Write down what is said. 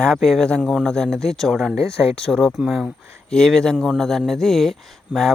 Map ఏ విధంగా ఉన్నది అనేది చూడండి. సైట్ స్వరూపం ఏ విధంగా ఉన్నది అనేది మ్యాప్.